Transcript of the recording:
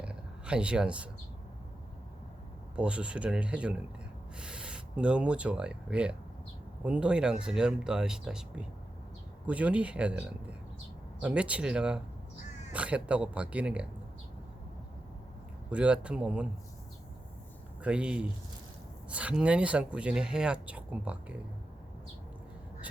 1시간씩 보수 수련을 해주는데 너무 좋아요. 왜? 운동이라는 것은 여러분도 아시다시피 꾸준히 해야 되는데 며칠 내가 막 했다고 바뀌는 게 아니에요. 우리 같은 몸은 거의 3년 이상 꾸준히 해야 조금 바뀌어요.